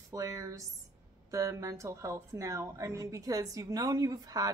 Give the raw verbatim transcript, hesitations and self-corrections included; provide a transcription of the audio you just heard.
Flares the mental health now? I mean, because you've known you've had